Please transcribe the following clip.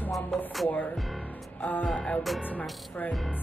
One before. I went to my friend's.